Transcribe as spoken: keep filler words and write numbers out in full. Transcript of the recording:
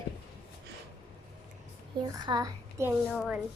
นี่ค่ะ เตียงนอน